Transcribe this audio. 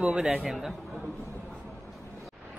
બહુ બધા છે એમ તો.